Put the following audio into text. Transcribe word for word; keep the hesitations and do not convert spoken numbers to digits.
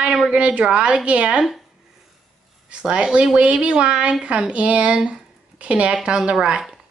And we're gonna draw it again. Slightly wavy line, come in, connect on the right.